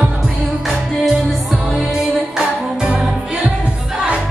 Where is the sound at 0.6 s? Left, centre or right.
Centre.